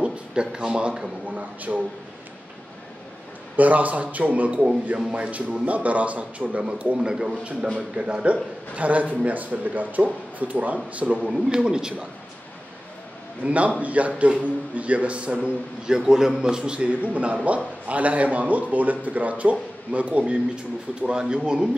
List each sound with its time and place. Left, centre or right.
0.0 s speech: centre
1.3 s a man's voice: right
3.5 s a man's voice: right
7.0 s a man's voice: centre
11.2 s speech: centre
13.4 s a man's voice: right
16.1 s a man's voice: centre